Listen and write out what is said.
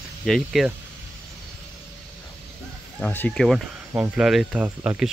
Y ahí queda. Así que bueno, vamos a inflar esta, aquella.